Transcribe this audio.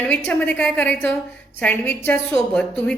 सँडविचच्या मध्ये काय करायचं, सँडविचच्या सोबत तुम्ही